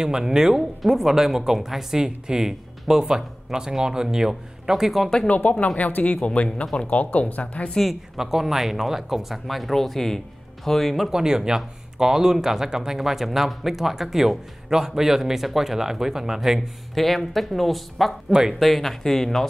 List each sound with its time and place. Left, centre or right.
0.0 s speech: centre
5.3 s speech: left
7.9 s speech: centre
11.1 s speech: centre